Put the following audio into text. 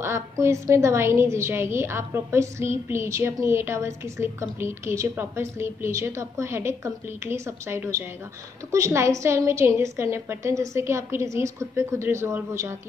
आपको इसमें दवाई नहीं दी जाएगी, आप प्रॉपर स्लीप लीजिए, अपनी 8 आवर्स की स्लीप कंप्लीट कीजिए, प्रॉपर स्लीप लीजिए, तो आपको headache completely subside हो जाएगा। तो कुछ लाइफस्टाइल में चेंजेस करने पड़ते हैं जिससे कि आपकी डिजीज़ खुद पे खुद रिजॉल्व हो जाती है।